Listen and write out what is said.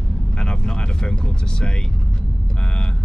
And I've not had a phone call to say.